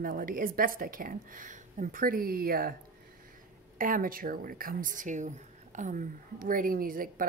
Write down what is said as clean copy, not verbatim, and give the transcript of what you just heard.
Melody as best I can. I'm pretty amateur when it comes to writing music, but